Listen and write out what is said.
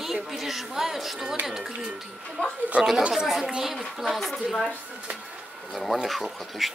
Переживают, что он открытый. Как это? Можно заклеивать пластырем. Нормальный шов, отлично.